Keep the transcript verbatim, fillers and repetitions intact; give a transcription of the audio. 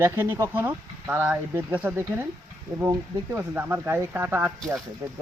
দেখেনি কখনো, তারা এই বেত গাছটা দেখে নেন। এবং দেখতে পাচ্ছেন যে আমার গায়ে কাটা আটকে আছে বেত।